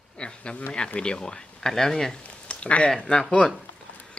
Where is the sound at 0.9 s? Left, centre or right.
Centre.